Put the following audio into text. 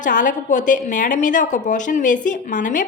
చాలకపోతే మేడ మీద ఒక పోర్షన్ వేసి మనమే.